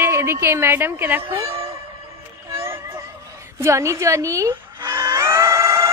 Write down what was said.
এদিকে ম্যাডামকে দেখো, জনি জনি।